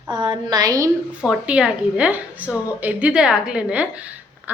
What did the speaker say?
9:40 ಆಗಿದೆ. ಸೊ ಎದ್ದಿದೆ ಆಗಲೇ.